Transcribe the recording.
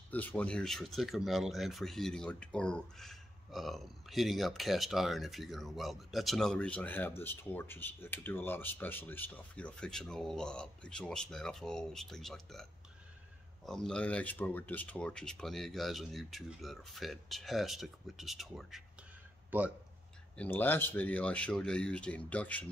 This one here is for thicker metal and for heating or heating up cast iron if you're going to weld it. That's another reason I have this torch, is it could do a lot of specialty stuff, you know, fixing old exhaust manifolds, things like that. I'm not an expert with this torch. There's plenty of guys on YouTube that are fantastic with this torch. But in the last video, I showed you I used the induction